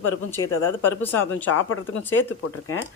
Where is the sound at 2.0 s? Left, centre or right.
Centre.